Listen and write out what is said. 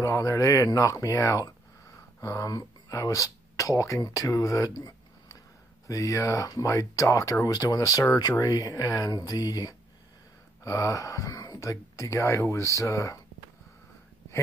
On there. They didn't knock me out. I was talking to my doctor who was doing the surgery and the guy who was